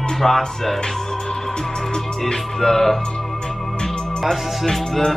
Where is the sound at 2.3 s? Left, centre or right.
Centre.